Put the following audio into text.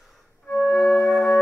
(no speech)